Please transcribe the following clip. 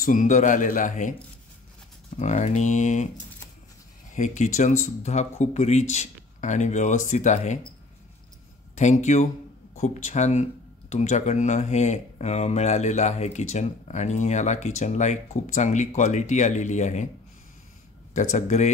सुंदर आलेलं आहे आणि हे किचनसुद्धा खूप रिच आणि व्यवस्थित आहे. Thank you. खूप छान तुमच्याकडनं हे मिळालेलं आहे किचन आणि याला किचनला एक खूप चांगली क्वालिटी आलेली आहे. त्याचा ग्रे.